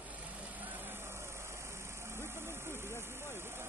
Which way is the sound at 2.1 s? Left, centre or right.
Right.